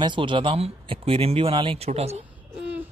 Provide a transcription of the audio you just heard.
मैं सोच रहा था हम एक्वेरियम भी बना लें एक छोटा सा।